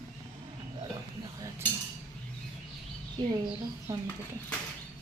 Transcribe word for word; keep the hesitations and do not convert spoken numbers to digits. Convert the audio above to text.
দেখা যাচ্ছে না, কী হয়ে গেল ফোন থেকে।